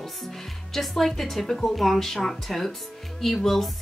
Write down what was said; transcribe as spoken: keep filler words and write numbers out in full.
Just like the typical Longchamp totes, you will see